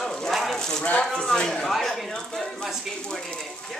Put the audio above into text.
I can It's a rack for put on my bike and put my skateboard in it.